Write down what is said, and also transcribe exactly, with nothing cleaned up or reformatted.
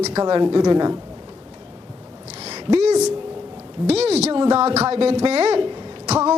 Politikaların ürünü. Biz bir canı daha kaybetmeye tahammül